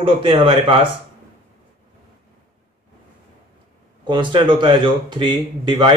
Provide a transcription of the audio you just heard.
होते हैं हमारे पास कांस्टेंट होता है जो 3 डिवाइड।